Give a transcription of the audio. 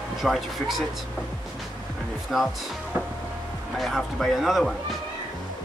Try to fix it, and if not, I have to buy another one.